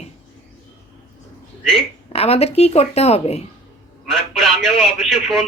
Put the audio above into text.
জি? আমাদের কি করতে হবে? মানে পরে আমি আবার অফিসে ফোন।